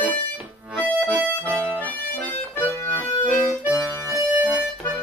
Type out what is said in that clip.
(no speech)